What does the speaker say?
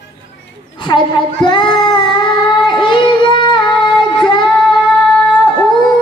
حتى إذا جاءوها.